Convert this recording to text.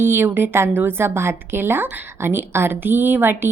एवढे तांदूळचा भात केला आणि अर्धी वाटी.